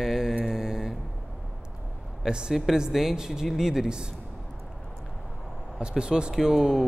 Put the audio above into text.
É ser presidente de líderes. As pessoas que eu